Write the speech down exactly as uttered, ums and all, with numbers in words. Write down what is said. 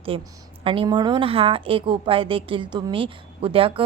आणि म्हणून हा एक उपाय देखील तुम्ही उद्या.